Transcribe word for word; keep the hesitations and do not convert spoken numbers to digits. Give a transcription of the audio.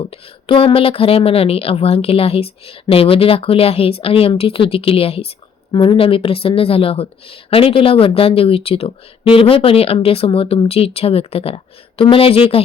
तू आम्हाला खऱ्या मनाने आव्हान केलं आहेस, नैवेद्य दाखवले आहेस आणि आमची स्तुती केली आहेस, म्हणून आम्ही प्रसन्न झालो आहोत आणि तुला वरदान देऊ इच्छितो. निर्भयपणे आमच्यासमोर तुमची इच्छा व्यक्त करा. तुम्हाला जे काही.